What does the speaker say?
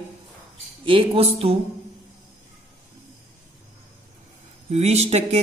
एक वस्तू 20%